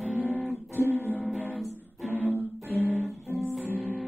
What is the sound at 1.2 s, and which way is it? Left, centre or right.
Music, right.